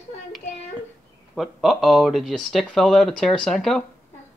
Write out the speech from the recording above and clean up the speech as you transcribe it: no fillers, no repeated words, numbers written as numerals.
What? Uh-oh, did your stick fell out of Tarasenko?